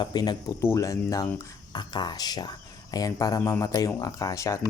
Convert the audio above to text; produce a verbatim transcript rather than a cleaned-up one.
Pinagputulan ng akasya. Ayan, para mamatay yung akasya at